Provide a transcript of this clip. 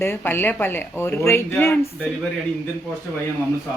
പല പല ഓരോ റേറ്റിന്. ഡെലിവറിയാണ്, ഇന്ത്യൻ പോസ്റ്റ് വഴിയാണ് നമ്മൾ.